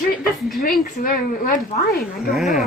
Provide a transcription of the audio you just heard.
This drinks red wine. I don't know.